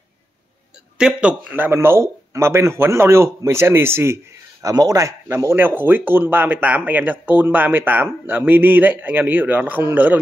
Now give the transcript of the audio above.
Tiếp tục lại một mẫu mà bên Huấn Audio mình sẽ lì xì. Ở mẫu này là mẫu neo khối côn 38 anh em nhé, côn 38 mini đấy, anh em ý hiểu đó, nó không lớn đâu.